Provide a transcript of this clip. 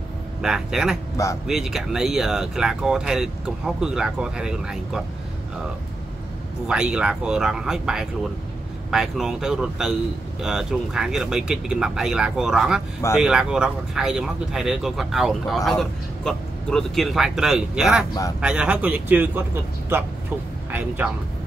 បាទអញ្ចឹងណា បាទ វាជាករណីកីឡាករថៃកំហុសគឺកីឡាករថៃខ្លួនឯងគាត់វាយកីឡាកររងហើយបែរខ្លួនបែរខ្នងទៅរត់ទៅជ្រុងខាងគេដើម្បីគេចពីកំណាប់ដៃកីឡាកររងពេលកីឡាកររងគាត់ខៅចឹងមកគឺថៃរ៉េគាត់អោនហើយគាត់រត់ទៅគៀនខ្លាចត្រូវអញ្ចឹងណាហើយហើយក៏យកជើងគាត់គាត់ទាត់ឈប់ថែមចំ។